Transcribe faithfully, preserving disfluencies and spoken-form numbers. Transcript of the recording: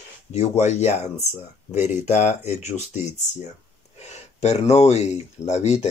di uguaglianza, verità e giustizia. Per noi la vita